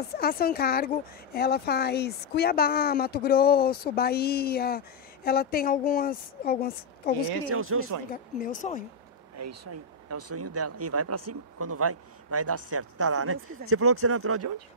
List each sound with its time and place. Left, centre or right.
0.1 s speech: left
7.4 s speech: right
8.1 s speech: left
9.4 s speech: right